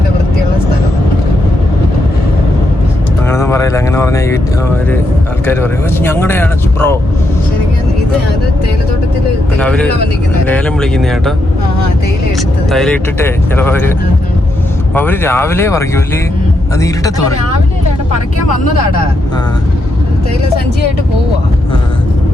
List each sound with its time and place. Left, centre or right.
3.2 s vehicle: centre
5.5 s speech: centre
9.6 s speech: centre
12.4 s speech: centre
14.9 s speech: centre